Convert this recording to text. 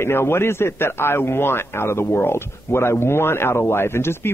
Now, what is it that I want out of the world? What I want out of life? And just be